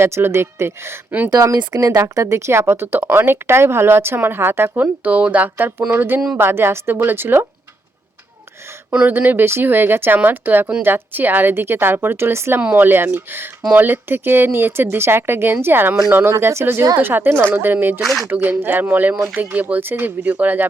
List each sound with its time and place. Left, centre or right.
0.0 s speech: right
1.3 s speech: right
2.1 s speech: right; by 5.5 s centre
5.5 s speech: right
8.9 s speech: centre
18.0 s speech: centre
18.3 s speech: right